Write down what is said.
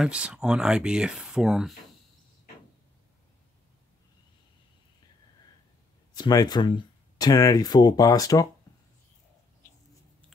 On ABF forum. It's made from 1084 bar stock.